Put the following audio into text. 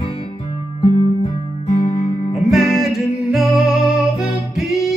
Imagine all the people.